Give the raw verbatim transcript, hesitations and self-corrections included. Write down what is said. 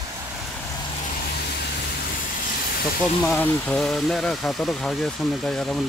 조금만 더 내려가도록 하겠습니다, 여러분.